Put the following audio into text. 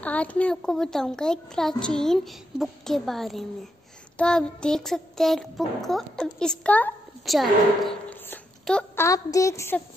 आज मैं आपको बताऊंगा एक प्राचीन बुक के बारे में। तो आप देख सकते हैं एक बुक को, अब इसका जादू। तो आप देख सकते।